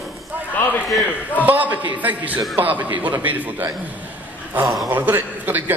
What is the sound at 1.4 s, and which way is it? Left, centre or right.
A man's voice, right.